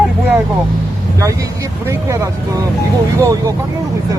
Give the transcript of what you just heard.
뭐야 이거. 야, 이게 브레이크야. 나 지금 이거 꽉 누르고 있어야.